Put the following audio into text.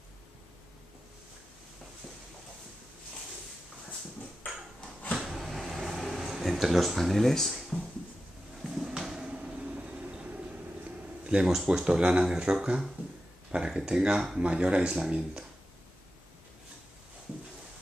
Entre los paneles le hemos puesto lana de roca para que tenga mayor aislamiento.